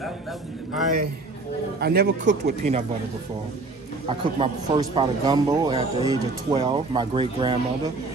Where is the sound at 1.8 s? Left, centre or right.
Right.